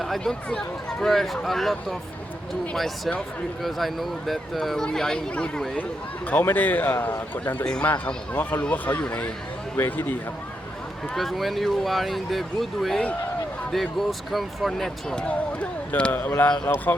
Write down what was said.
I don't put pressure a lot of to myself because I know that we are in good way. เขาไม่ได้กดดันตัวเองมากครับผมเพราะว่าเขารู้ว่าเขาอยู่ใน way ที่ดีครับ Because when you are in the good way, the goals come for natural. เวลาเราเข้า